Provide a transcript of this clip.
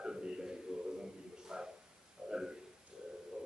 Több éve együtt dolgozunk, így most már elég.